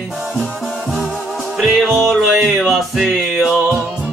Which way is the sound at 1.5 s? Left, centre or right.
Centre.